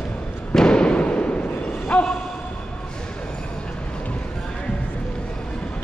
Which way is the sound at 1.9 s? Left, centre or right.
Left.